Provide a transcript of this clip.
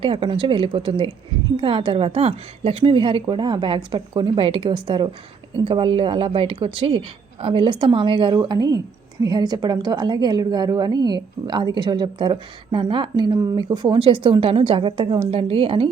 అక్కడ నుంచి వెళ్ళిపోతుంది. ఇంకా ఆ తర్వాత లక్ష్మీ విహారి కూడా బ్యాగ్స్ పట్టుకొని బయటికి వస్తారు. ఇంకా వాళ్ళు అలా బయటికి వచ్చి వెళ్ళొస్తా మామయ్య గారు అని విహారి చెప్పడంతో అలాగే అల్లుడు గారు అని ఆదికేశవులు చెప్తారు. నాన్న నేను మీకు ఫోన్ చేస్తూ ఉంటాను, జాగ్రత్తగా ఉండండి అని.